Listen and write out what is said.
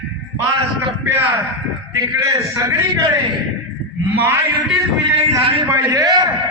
5 टप्प्यात तिकडे सगळीकडे महायुतीच विजयी झाली पाहिजे.